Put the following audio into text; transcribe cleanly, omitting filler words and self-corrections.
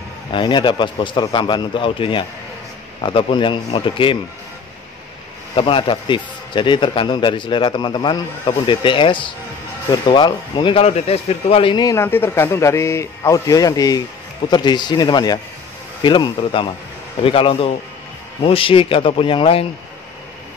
Nah, ini ada bass booster tambahan untuk audionya, ataupun yang mode game ataupun adaptif. Jadi tergantung dari selera teman-teman, ataupun DTS virtual. Mungkin kalau DTS virtual ini nanti tergantung dari audio yang diputar di sini teman ya, film terutama. Tapi kalau untuk musik ataupun yang lain.